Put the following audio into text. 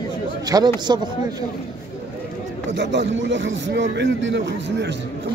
شحال بصف أخويا؟ شحال؟ تعطات المولى 540 ودينا ب 520.